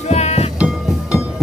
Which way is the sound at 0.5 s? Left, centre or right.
Centre.